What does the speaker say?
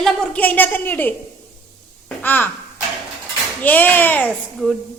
എല്ലാം മുറുക്കി അതിന്റെ അകത്ത് തന്നെ ഇട്. ആ, യെസ്, ഗുഡ്.